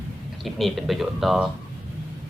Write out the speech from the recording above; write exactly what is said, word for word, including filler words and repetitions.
คลิปนี้เป็นประโยชน์ต่อ